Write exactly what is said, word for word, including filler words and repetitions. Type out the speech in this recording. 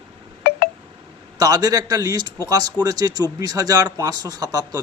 তাদের একটা লিস্ট প্রকাশ করেছে চব্বিশ হাজার পাঁচশো সাতাত্তর।